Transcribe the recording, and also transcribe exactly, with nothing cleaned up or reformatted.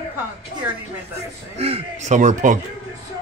Punk. He already made that a thing. Summer Punk.